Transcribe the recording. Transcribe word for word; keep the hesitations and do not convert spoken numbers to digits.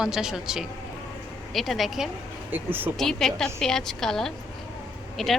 পঞ্চাশ হচ্ছে। এটা দেখেন, একুশশো। ডিপ একটা পেঁয়াজ কালার, এটার।